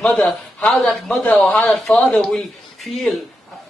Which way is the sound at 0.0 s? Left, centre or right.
Centre.